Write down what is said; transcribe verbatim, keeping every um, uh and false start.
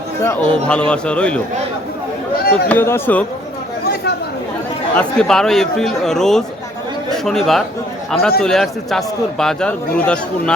ও ভালোবাসা রইল। তো প্রিয় দর্শক, আজকে বারোই এপ্রিল রোজ শনিবার আমরা চলে আসছি চাঁচকৈড় বাজার, গুরুদাসপুর।